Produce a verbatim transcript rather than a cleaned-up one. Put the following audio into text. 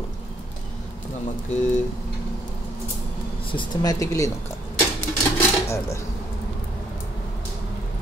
നമുക്ക് സിസ്റ്റമാറ്റിക്കലി നോക്കാം. അതെ.